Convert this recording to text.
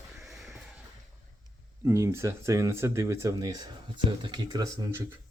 Німця. Це він оце дивиться вниз. Оце такий красунчик.